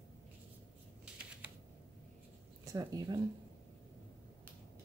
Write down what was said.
Is that even?